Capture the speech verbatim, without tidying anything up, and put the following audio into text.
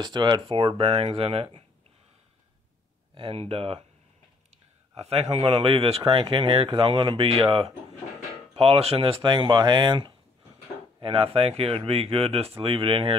It still had forward bearings in it. And uh, I think I'm gonna leave this crank in here because I'm gonna be uh, polishing this thing by hand. And I think it would be good just to leave it in here.